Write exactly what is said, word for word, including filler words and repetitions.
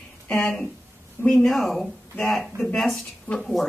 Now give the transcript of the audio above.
And we know that the best report.